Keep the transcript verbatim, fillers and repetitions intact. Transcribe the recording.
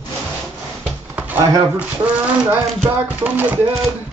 I have returned. I am back from the dead.